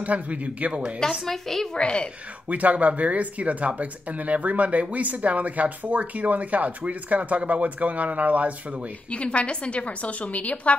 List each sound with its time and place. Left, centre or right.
0.0 s speech: right
1.2 s a woman's voice: centre
1.8 s speech: left
2.4 s speech: right
9.1 s a woman's voice: left